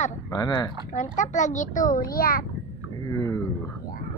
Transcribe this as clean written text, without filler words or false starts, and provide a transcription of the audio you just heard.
Mana? Mantap lagi tuh, lihat.